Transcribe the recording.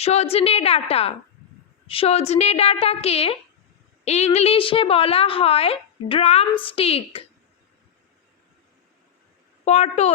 সজনে ডাঁটা। সজনে ডাঁটাকে ইংলিশে বলা হয় ড্রামস্টিক। পটল।